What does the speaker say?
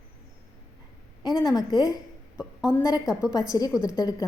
ഇനി നമുക്ക് 1.5 കപ്പ് പച്ചരി കുതിർത്തെടുക്കണം.